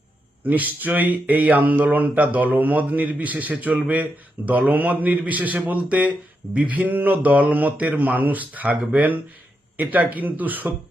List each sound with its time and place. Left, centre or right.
0.4 s speech: right